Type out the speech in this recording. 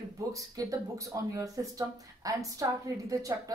Books, get the books on your system and start reading the chapter.